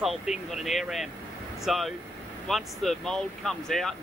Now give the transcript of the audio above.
Whole thing's on an air ram. So once the mould comes out and